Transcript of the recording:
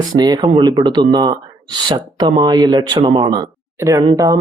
സ്നേഹം വെളിപ്പെടുത്തുന്ന ശക്തമായ ലക്ഷണമാണ്. രണ്ടാം.